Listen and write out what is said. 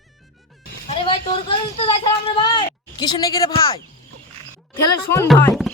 আরে ভাই, তোর কলেজে তো যাইছিলাম রে ভাই। কিসে নাকি রে ভাই? তাহলে শোন ভাই।